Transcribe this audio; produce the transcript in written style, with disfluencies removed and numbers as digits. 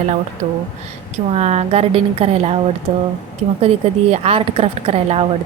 आवडतो किंवा गार्डनिंग करायला आवडतं किंवा कधी कधी आर्ट क्राफ्ट करायला आवडतं.